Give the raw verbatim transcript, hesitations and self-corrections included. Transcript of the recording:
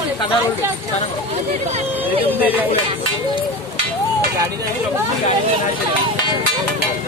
ସାଧା ରୋଲ। ଗାଡ଼ିଟା।